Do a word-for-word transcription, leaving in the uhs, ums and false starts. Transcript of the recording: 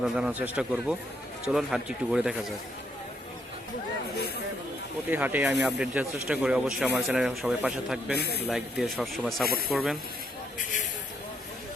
জানার চেষ্টা করব। চলুন, হাটটি একটু ঘুরে দেখা যাক। প্রতি হাটে আমি আপডেট দেওয়ার চেষ্টা করি। অবশ্যই আমার চ্যানেলে সবাই পাশে থাকবেন, লাইক দিয়ে সবসময় সাপোর্ট করবেন।